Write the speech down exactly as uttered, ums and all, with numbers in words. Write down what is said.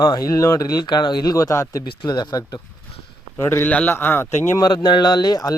ಹಾಂ, ಇಲ್ಲಿ ನೋಡ್ರಿ, ಇಲ್ಲಿ ಕಾಣ ಇಲ್ಲಿ ಗೊತ್ತಾಗತ್ತೆ ಬಿಸಿಲದ ಎಫೆಕ್ಟು. ನೋಡ್ರಿ ಇಲ್ಲೆಲ್ಲ. ಹಾಂ, ತೆಂಗಿನ ಮರದ ನೆರಳಲ್ಲಿ ಅಲ್ಲಿ.